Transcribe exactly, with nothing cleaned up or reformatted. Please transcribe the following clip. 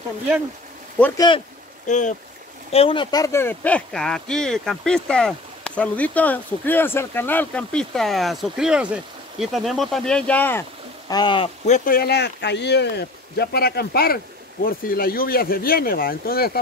También, porque eh, es una tarde de pesca aquí, campista. Saluditos, suscríbanse al canal, campista, suscríbanse. Y tenemos también ya ah, puesto ya la ahí eh, ya para acampar, por si la lluvia se viene, va. Entonces estamos.